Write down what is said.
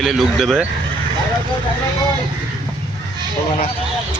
Look দেবে।